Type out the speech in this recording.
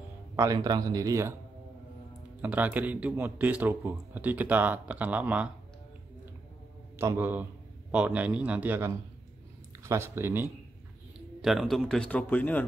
Paling terang sendiri ya. Yang terakhir itu mode strobo. Jadi kita tekan lama tombol powernya ini nanti akan flash seperti ini. Dan untuk mode strobo ini